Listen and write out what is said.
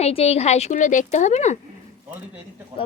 এই যে এই ঘাসগুলো দেখতে হবে না?